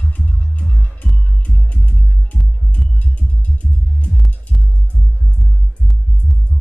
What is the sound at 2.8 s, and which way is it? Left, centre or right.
Music, left.